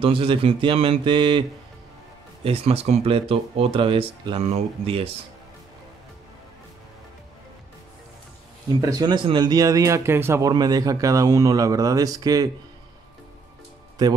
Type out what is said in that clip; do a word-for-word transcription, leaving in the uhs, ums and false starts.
Entonces definitivamente es más completo otra vez la Note diez. Impresiones en el día a día, qué sabor me deja cada uno. La verdad es que te voy